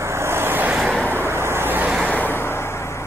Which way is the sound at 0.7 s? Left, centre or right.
Centre.